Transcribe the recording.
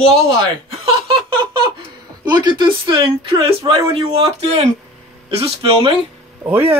Walleye! Look at this thing, Chris, right when you walked in. Is this filming? Oh yeah.